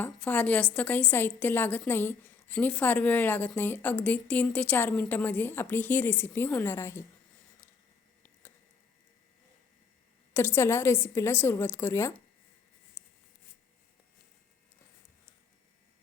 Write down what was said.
फार जास्त काही साहित्य लागत नाही आणि फार वेळ लागत नाही. अगदी 3 ते 4 मिनिटांमध्ये आपली ही रेसिपी होणार आहे. तर चला रेसिपीला सुरुवात करूया.